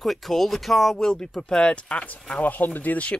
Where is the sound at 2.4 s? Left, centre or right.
Left.